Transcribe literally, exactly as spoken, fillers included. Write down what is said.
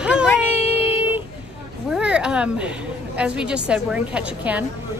Hi! We're, um, as we just said, we're in Ketchikan.